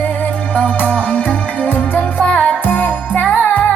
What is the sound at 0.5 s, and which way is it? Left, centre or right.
Music, left.